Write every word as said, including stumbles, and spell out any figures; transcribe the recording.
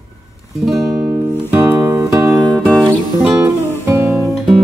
(no speech)